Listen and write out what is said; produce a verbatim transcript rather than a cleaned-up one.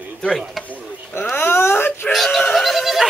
Three. Oh,